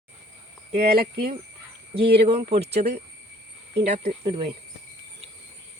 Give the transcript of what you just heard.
ഏലക്കയും ജീരകവും പൊടിച്ചത് ഇതിന്റെ അകത്ത് ഇടുകയും.